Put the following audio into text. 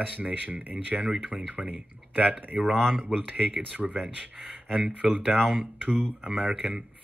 Assassination in January 2020 that Iran will take its revenge and will down two American